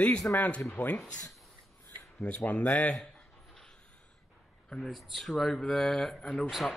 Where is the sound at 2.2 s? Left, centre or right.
Left.